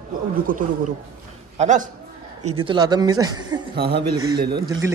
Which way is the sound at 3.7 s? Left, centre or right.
Right.